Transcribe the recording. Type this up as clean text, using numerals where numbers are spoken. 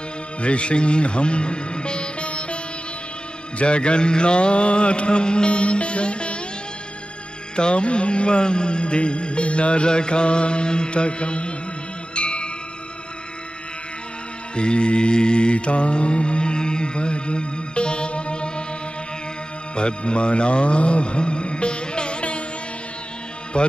नृसिंहं जगन्नाथं च तं वन्दे नरकान्तकम्। पीताम्बरं पद्मनाभं।